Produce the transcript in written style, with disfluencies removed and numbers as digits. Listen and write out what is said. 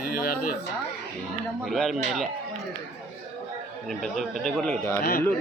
26 మేలే. నేను పెద్ద పెద్ద గొర్రెలు కదా, 6 నెలలు.